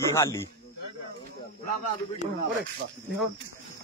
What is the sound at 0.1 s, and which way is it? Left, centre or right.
Speech, centre.